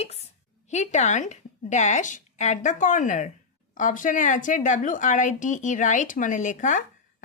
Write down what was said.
He turned dash at the corner. অপশানে আছে WRITE, write মানে লেখা।